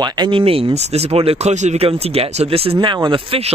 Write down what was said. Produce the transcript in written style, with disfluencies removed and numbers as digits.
By any means, this is probably the closest we're going to get, so this is now an official